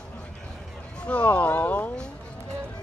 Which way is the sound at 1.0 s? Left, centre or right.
Left.